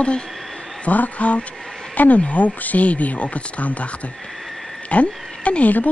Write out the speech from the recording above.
Wrakhout en een hoop zeewier op het strand achter. En een heleboel.